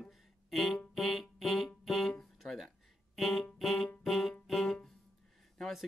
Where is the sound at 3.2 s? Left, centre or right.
Centre.